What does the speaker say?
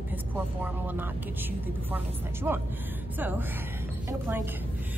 Piss poor form will not get you the performance that you want. So, in a plank,